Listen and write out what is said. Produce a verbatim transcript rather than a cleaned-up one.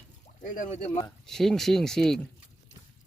এইটার মধ্যে শিং শিং শিং।